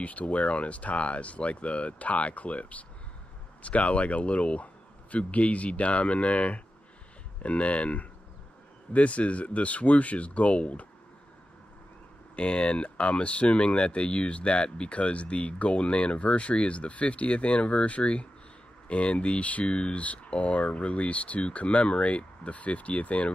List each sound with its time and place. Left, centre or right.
0.0 s speech: left
12.4 s speech: left